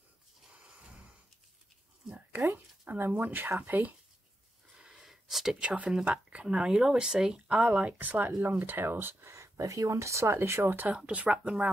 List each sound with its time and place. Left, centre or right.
0.5 s a sound: right
2.9 s speech: right
4.7 s wheeze: centre
5.0 s a sound: centre
6.4 s speech: centre; by 9.3 s right
9.3 s speech: right
10.7 s speech: right
11.0 s speech: right